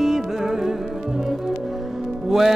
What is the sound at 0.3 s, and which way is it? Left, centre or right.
Music, centre.